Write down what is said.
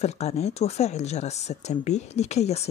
في القناة وفعل جرس التنبيه لكي يصل.